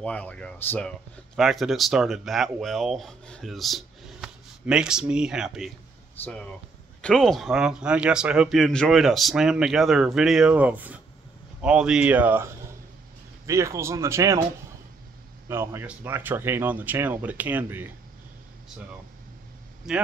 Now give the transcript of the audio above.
While ago. So the fact that it started that well makes me happy. So cool. I guess I hope you enjoyed a slam together video of all the vehicles on the channel. Well, I guess the black truck ain't on the channel, but it can be. So yeah.